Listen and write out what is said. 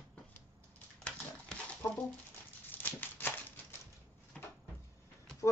Puempel.